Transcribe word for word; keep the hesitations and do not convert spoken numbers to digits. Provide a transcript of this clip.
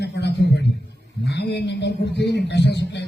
ಕೊಡಕ್ ಹೋಗ್ಬೇಡಿ. ನಾವೇನ್ ನಂಬರ್ ಕೊಡ್ತೀವಿ, ನಿಮ್ ಕಷ್ಟ ಸುಖ.